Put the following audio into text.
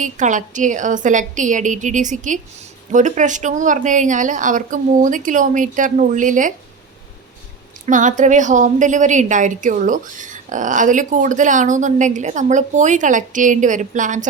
Select ചെയ്യുക. DTDCക്ക് ഒരു പ്രശ്നമെന്ന് പറഞ്ഞു കഴിഞ്ഞാൽ അവർക്ക് 3 കിലോമീറ്ററിനുള്ളിൽ മാത്രമേ ഹോം ഡെലിവറി ഉണ്ടായിരിക്കുകയുള്ളൂ. അതിൽ കൂടുതലാണെന്നുണ്ടെങ്കിൽ നമ്മൾ പോയി കളക്ട് ചെയ്യേണ്ടി വരും പ്ലാന്റ്സ്.